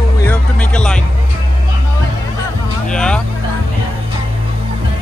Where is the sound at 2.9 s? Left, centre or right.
Centre.